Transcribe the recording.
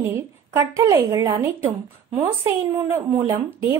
கட்டளைகள் அனைத்தும் மோசேயின் மூலம்.